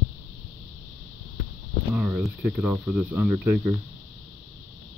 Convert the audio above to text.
Alright, let's kick it off for this Undertaker.